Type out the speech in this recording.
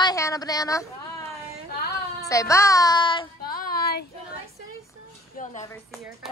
Hannah Banana. Bye. Bye. Say bye. Bye. Can I say something? You'll never see your friends.